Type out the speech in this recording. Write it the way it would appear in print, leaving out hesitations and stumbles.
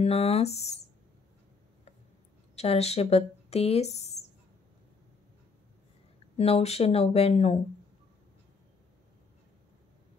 50, 432, 999.